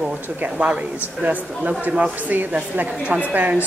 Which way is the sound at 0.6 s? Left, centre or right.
Right.